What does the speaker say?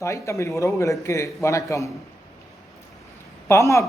தாய் தமிழ் உறவுகளுக்கு வணக்கம். பாமக.